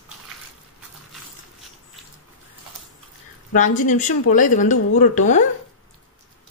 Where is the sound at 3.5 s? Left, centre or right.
Left.